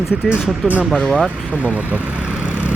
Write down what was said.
সিটির 70 number ward সম্ভবত।